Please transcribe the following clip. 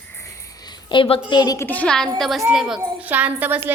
ए बघ, टेडी किती शांत बसले बघ, शांत बसले.